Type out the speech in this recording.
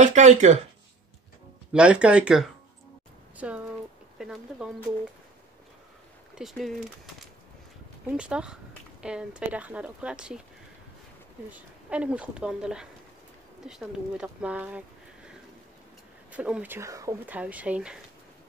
Blijf kijken. Blijf kijken. Zo, ik ben aan de wandel. Het is nu woensdag en 2 dagen na de operatie. Dus, en ik moet goed wandelen. Dus dan doen we dat maar. Even een ommetje om het huis heen.